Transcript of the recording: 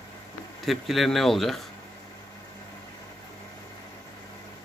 Tepkileri ne olacak?